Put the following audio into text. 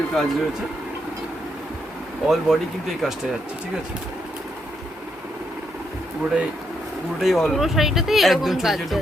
কাজ রয়েছে, all body কিন্তু এই কাজটা যাচ্ছে, ঠিক আছে? পুরোটাই অল পুরো শাড়িটাতেই এরকম কাজ। একদম ছোট ছোট।